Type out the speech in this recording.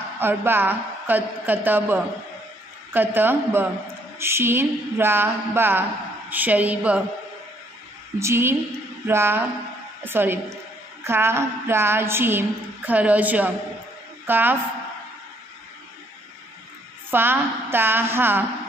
और बा कतब कतब, शीन रा बा शरीब, जीम रा सॉरी खा रा जीम खरज, काफ फा ता हा।